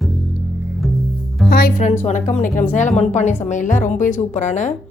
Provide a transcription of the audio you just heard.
Hi friends, வணக்கம். இன்றைக்கி நம்ம சேலம் மண்பானை சமையலில் ரொம்ப சூப்பரான